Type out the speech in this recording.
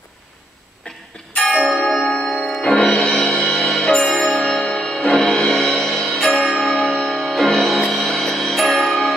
(no speech)